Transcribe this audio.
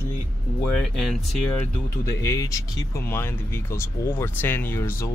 Wear and tear due to the age. Keep in mind the vehicle's over 10 years old.